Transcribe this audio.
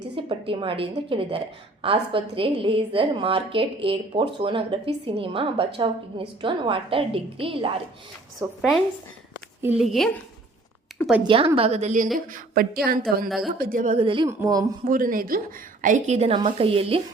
ಪಟ್ಟಿ ಮಾಡಿ ಅಂತ ಕೇಳಿದ್ದಾರೆ. ಆಸ್ಪತ್ರೆ, laser, market, airport, sonography, cinema, Bachao kidney stone, water, degree, lorry. So friends, ಇಲ್ಲಿಗೆ ಪದ್ಯ ಭಾಗದಲ್ಲಿ, ಅಂದರೆ ಪಠ್ಯ ಅಂತ ಬಂದಾಗ ಪದ್ಯ ಭಾಗದಲ್ಲಿ ಮೂರನೇದು ಆಯ್ಕೆ ಇದೆ ನಮ್ಮ ಕೈಯಲ್ಲಿ.